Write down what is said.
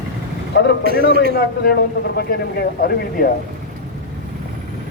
ಅದರ ಪರಿಣಾಮ ಏನಾಗ್ತದೆ ಹೇಳುವಂಥದ್ರ ಬಗ್ಗೆ ನಿಮಗೆ ಅರಿವಿದೆಯಾ?